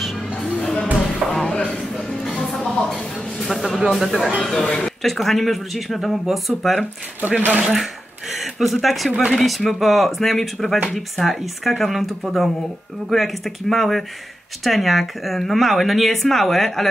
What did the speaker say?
O. Super to wygląda, tyle. Cześć kochani, my już wróciliśmy do domu, było super. Powiem wam, że po prostu tak się ubawiliśmy, bo znajomi przyprowadzili psa i skakał nam tu po domu. W ogóle jak jest taki mały szczeniak, no mały, no nie jest mały, ale